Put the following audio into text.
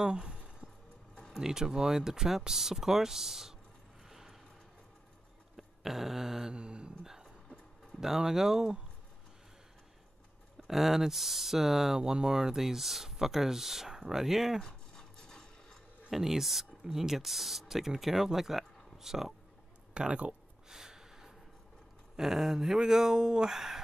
Need to avoid the traps, of course. And down I go. And it's one more of these fuckers right here. And he gets taken care of like that. So, kind of cool. And here we go.